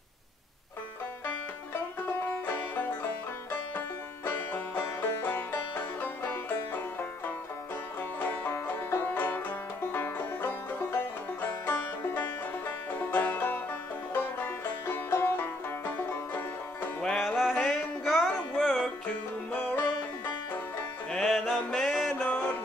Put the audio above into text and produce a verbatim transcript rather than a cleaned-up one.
Well, I ain't gonna work tomorrow, and I may not.